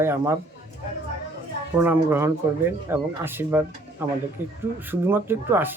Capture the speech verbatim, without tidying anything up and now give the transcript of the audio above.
আমার প্রণাম গ্রহণ করবেন এবং আশীর্বাদ আমাদেরকে একটু, শুধুমাত্র একটু আশীর্বাদ।